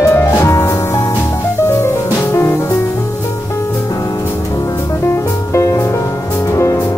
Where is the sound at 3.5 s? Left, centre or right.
Left.